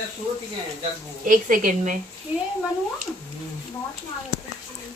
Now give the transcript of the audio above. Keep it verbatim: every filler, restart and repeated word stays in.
एक सेकेंड में। ये मनुआ। बहुत।